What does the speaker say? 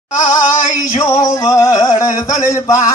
Ai, joves de les.